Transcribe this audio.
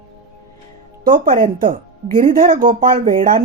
तोपर्यंत गिरीधर गोपाळ वेडाने.